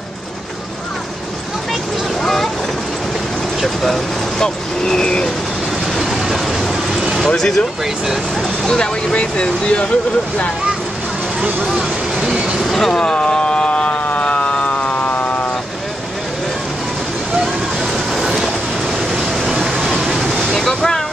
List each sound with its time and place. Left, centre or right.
2.2 s a sound: centre
3.6 s speech: centre
5.9 s vehicle: centre
7.2 s speech: centre
8.4 s vehicle: centre
9.1 s speech: left
12.7 s speech: centre
13.0 s a sound: centre
14.2 s siren: left
17.9 s train: centre
19.1 s a sound: centre
20.2 s waves: centre